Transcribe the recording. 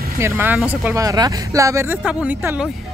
Mi hermana no sé cuál va a agarrar. La verde está bonita, Loy.